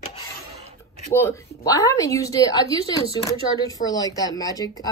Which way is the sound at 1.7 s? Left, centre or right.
Centre.